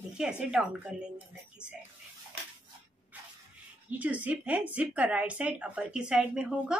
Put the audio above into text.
देखिए ऐसे डाउन कर लेंगे अंदर की साइड में। ये जो जिप है, जिप का राइट साइड अपर की साइड में होगा।